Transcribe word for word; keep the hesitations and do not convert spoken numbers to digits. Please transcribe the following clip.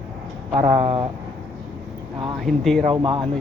Para ah, hindi raw maano.